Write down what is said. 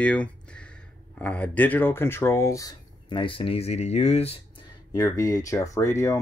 Digital controls, nice and easy to use. Your VHF radio.